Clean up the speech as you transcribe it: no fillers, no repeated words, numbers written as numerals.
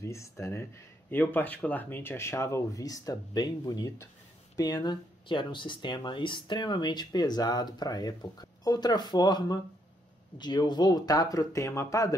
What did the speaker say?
Vista, né? Eu particularmente achava o Vista bem bonito, pena que era um sistema extremamente pesado para a época. Outra forma de eu voltar para o tema padrão.